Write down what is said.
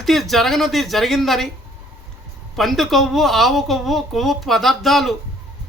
కల్తీ జరగనిది జరిగిందని, పంది కొవ్వు, ఆవు కొవ్వు, కొవ్వు పదార్థాలు.